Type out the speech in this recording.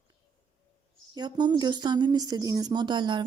Yapmamı göstermemi istediğiniz modeller